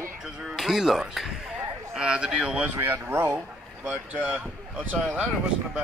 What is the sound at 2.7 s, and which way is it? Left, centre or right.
Speech, right.